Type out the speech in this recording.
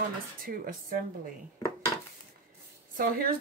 On this to assembly. So here's